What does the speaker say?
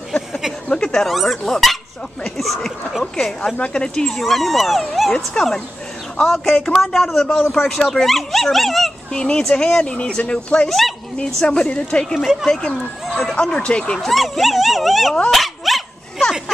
Look at that alert look. It's so amazing. Okay, I'm not going to tease you anymore. It's coming. Okay, come on down to the Baldwin Park Shelter and meet Sherman. He needs a hand. He needs a new place. He needs somebody to take him, an undertaking to make him into a what?